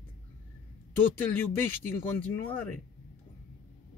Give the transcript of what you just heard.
Tot îl iubești în continuare.